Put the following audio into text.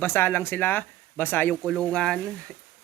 Basa lang sila, basa yung kulungan.